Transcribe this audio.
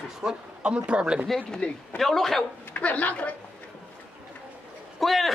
Amul problème, léegi léegi. Yow lu xew? Père, nank rek. Ku ngeen.